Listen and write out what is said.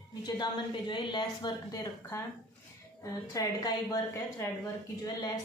नीचे दामन पे जो है लेस वर्क दे रखा है, थ्रेड का ही वर्क है, थ्रेड वर्क की जो है लेस।